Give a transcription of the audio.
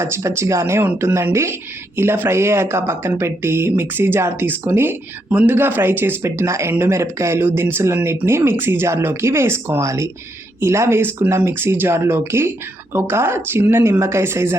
పచ్చి పచ్చిగానే ఉంటుందండి. ఇలా ఫ్రై అయ్యాక పక్కన పెట్టి మిక్సీ జార్ తీసుకుని ముందుగా ఫ్రై చేసి పెట్టిన ఎండుమిరపకాయలు దినుసులన్నిటిని మిక్సీ జార్లోకి వేసుకోవాలి. ఇలా వేసుకున్న మిక్సీ జార్లోకి ఒక చిన్న నిమ్మకాయ సైజ్.